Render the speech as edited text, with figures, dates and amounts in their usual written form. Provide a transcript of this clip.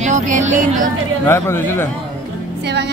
Todo bien lindo. Gracias por decirle. Se van.